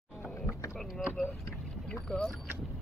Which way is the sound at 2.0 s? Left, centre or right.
Centre.